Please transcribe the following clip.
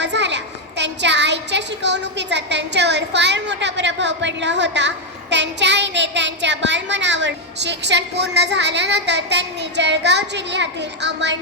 झाल्या. त्यांच्या आईच्या शिकवणुकीचा त्यांच्यावर फार मोठा प्रभाव पडला होता. त्यांच्या आईने त्यांच्या बालमनावर शिक्षण पूर्ण झाल्यानंतर त्यांनी जळगाव जिल्ह्यातील.